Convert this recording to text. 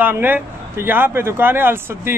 सामने, तो यहाँ पे दुकान है अल-सद्दी।